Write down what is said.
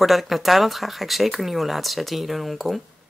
Voordat ik naar Thailand ga, ga ik zeker nieuw laten zetten hier in Hongkong.